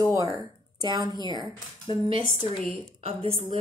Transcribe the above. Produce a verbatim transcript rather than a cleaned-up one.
Door down here, the mystery of this little.